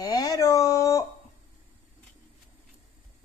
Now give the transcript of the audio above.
Nero.